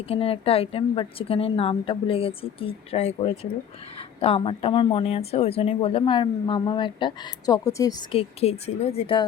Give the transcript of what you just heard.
চিকেনের একটা item, but চিকেনের নামটা ভুলে গেছি কি ট্রাই করেছিল। তো আমারটা আমার মনে আছে, ওই জন্যই বললাম। আর মামাও একটা choco chips cake খেয়েছিল, যেটা।